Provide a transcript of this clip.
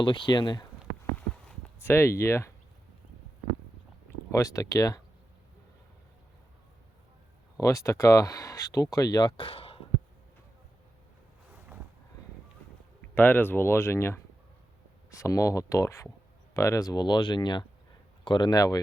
Лохини. Це є ось така штука, як перезволоження самого торфу, перезволоження кореневої.